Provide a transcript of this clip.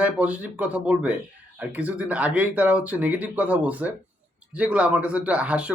Positive কথা বলবে, আর কিছুদিন আগেই তারা হচ্ছে নেগেটিভ কথা বলছে, যেগুলো আমার কাছে একটা হাস্য।